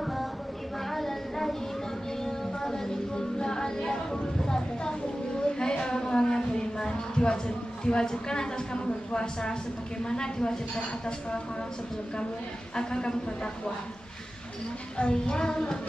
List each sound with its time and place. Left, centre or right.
0.0 s a sound: centre
0.9 s child singing: centre
2.2 s music: centre
5.4 s a sound: left
10.0 s music: centre
12.7 s music: centre
15.0 s music: left